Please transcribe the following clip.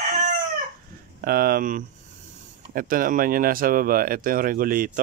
Ito naman yung nasa baba, ito yung regulator.